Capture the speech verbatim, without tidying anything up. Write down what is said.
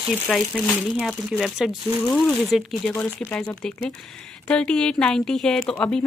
Cheap price में मिली है। आप इनकी वेबसाइट ज़रूर विजिट कीजिएगा और इसकी प्राइस आप देख लें, thirty eight ninety है। तो अभी।